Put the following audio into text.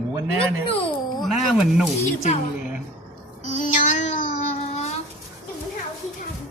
กันแน่เนี่ย หนู หน้าเหมือนหนูจริงๆเลย งั้นเหรอ เดี๋ยวมันหาวิธีทาง